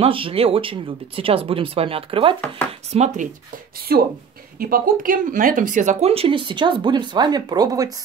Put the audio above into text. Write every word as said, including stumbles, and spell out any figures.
Нас желе очень любит. Сейчас будем с вами открывать, смотреть. Все. И покупки на этом все закончились. Сейчас будем с вами пробовать.